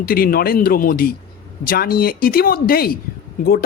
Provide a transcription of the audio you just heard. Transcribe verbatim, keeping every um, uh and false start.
নরেন্দ্র মোদী, জানিয়ে ইতিমধ্যেই গোটা।